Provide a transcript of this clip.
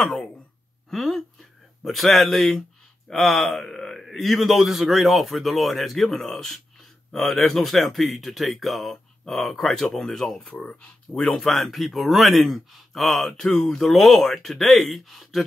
But sadly, even though this is a great offer the Lord has given us, there's no stampede to take Christ up on this offer. We don't find people running to the Lord today to